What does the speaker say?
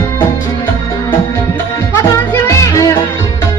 Kok turun sini? Ayo.